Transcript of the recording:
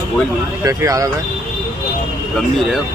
गोयल में। कैसी हालत है? गंभीर है।